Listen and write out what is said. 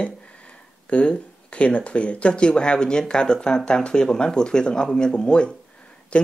គឺខេនទ្វា។ ចុះជីវហាវិញ្ញាណកើតតាមទ្វាប្រហែល ព្រោះទ្វាទាំងអស់វាមាន6។